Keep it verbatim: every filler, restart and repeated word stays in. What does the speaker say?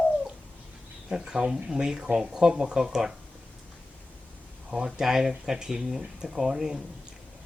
ถ้าเขามีของครบมาเขาก็ พอใจแล้วกฐินแต่ก่อนนี่